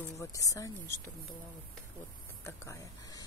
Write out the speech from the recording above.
В описании, чтобы была вот такая.